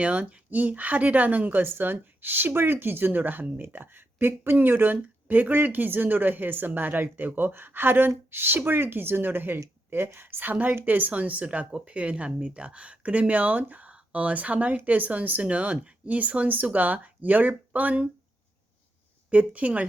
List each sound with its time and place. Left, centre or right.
0.0 s speech: right
10.5 s speech: right
19.3 s speech: right